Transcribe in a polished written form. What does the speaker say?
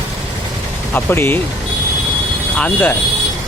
அப்படி அந்த